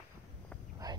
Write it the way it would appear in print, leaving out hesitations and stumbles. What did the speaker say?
I